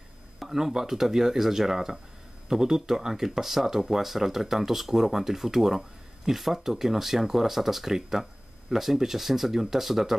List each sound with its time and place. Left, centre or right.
0.4 s speech: centre